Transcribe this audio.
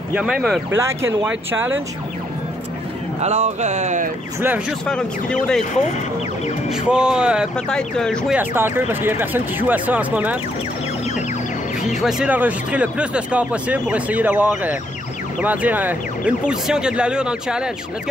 Il y a même un Black and White Challenge. Alors, je voulais juste faire une petite vidéo d'intro. Je vais peut-être jouer à Stalker parce qu'il n'y a personne qui joue à ça en ce moment. Puis je vais essayer d'enregistrer le plus de scores possible pour essayer d'avoir, comment dire, une position qui a de l'allure dans le challenge. Let's go!